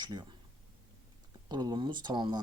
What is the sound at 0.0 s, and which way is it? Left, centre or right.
Speech, centre.